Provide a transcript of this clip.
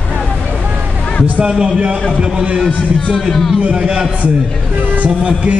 Quest'anno abbiamo l'esibizione di due ragazze sanmarchesi.